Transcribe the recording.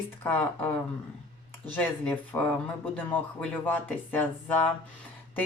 Шістка жезлів. Ми будемо хвилюватися за те,